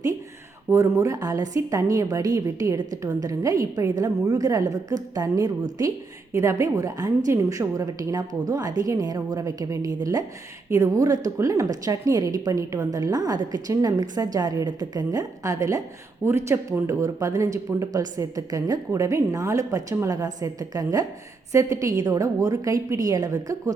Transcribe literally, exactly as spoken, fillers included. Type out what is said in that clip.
ஒரு முறை அலசி தண்ணியை வடியை விட்டு எடுத்துகிட்டு வந்துடுங்க. இப்போ இதில் முழுகிற அளவுக்கு தண்ணீர் ஊற்றி இதை அப்படியே ஒரு அஞ்சு நிமிஷம் ஊற விட்டிங்கன்னா போதும். அதிக நேரம் ஊற வைக்க வேண்டியதில்லை. இது ஊறத்துக்குள்ளே நம்ம சட்னியை ரெடி பண்ணிட்டு வந்துடலாம். அதுக்கு சின்ன மிக்சர் ஜார் எடுத்துக்கோங்க. அதில் உரிச்ச பூண்டு ஒரு பதினஞ்சு பூண்டு பல் சேர்த்துக்கங்க. கூடவே நாலு பச்சை மிளகாய் சேர்த்துக்கங்க. சேர்த்துட்டு இதோட ஒரு கைப்பிடி அளவுக்கு.